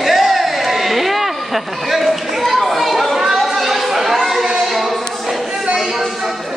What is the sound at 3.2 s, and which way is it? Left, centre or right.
Children playing, centre.